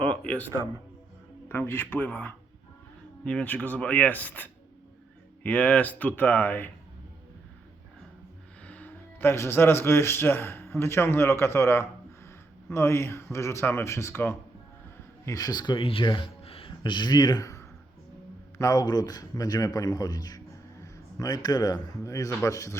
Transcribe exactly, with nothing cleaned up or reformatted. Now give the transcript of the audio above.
O, jest tam. Tam gdzieś pływa. Nie wiem, czy go zobaczę. Jest. Jest tutaj. Także zaraz go jeszcze wyciągnę lokatora. No i wyrzucamy wszystko. I wszystko idzie. Żwir na ogród. Będziemy po nim chodzić. No i tyle. No i zobaczcie, co